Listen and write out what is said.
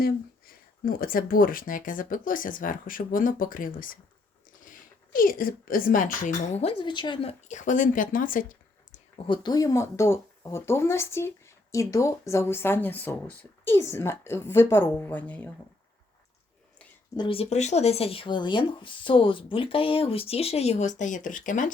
Ну, оце борошно, яке запеклося зверху, щоб воно покрилося. І зменшуємо вогонь, звичайно, і хвилин 15 готуємо до готовності і до загусання соусу, і випаровування його. Друзі, пройшло 10 хвилин, соус булькає, густіше, його стає трошки менше.